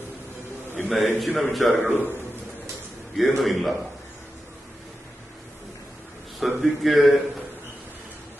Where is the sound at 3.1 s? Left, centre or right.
Centre.